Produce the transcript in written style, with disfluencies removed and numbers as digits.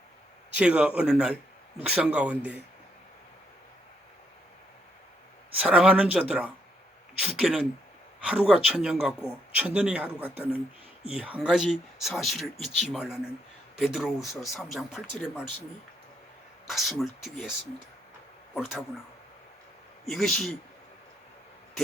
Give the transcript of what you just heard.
제가 어느 날 묵상 가운데 사랑하는 자들아, 주께는 하루가 천년 같고 천년이 하루 같다는 이 한 가지 사실을 잊지 말라는 베드로후서 3장 8절의 말씀이 가슴을 뛰게 했습니다. 옳다구나. 이것이.